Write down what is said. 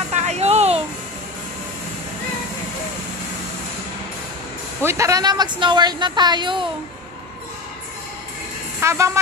Tayo. Uy, tara na, mag-Snow World na tayo. Habang